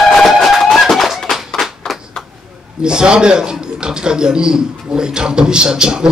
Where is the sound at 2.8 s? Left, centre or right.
Right.